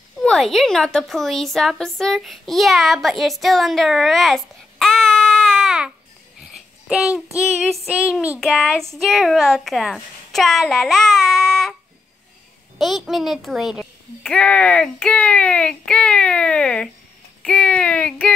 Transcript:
What? You're not the police officer? Yeah, but you're still under arrest. Ah! Thank you, you saved me, guys. You're welcome. Tra-la-la! 8 minutes later. Grr, grr, grr. Grr, grr.